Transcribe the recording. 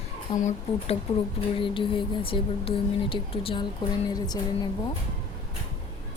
আমার পুরটা পুরোপুরি রেডি হয়ে গেছে। এবার 2 মিনিট একটু জাল করে নেড়ে চেড়ে নেব।